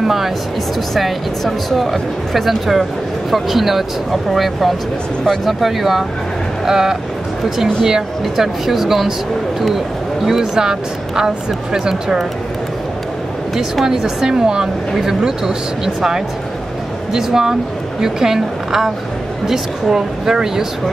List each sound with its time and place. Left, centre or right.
0.0 s speech: centre
0.9 s speech: centre
10.2 s speech: centre
13.8 s speech: centre